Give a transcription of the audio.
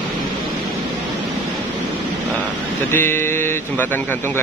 Nah, jadi jembatan gantung.